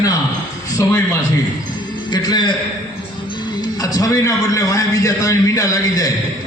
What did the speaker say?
સમયમાં છે, એટલે આ છવીના બદલે વાંહે બીજા ત્રણ મીંડા લાગી જાય.